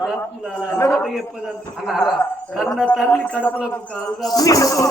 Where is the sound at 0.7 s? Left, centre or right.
Left.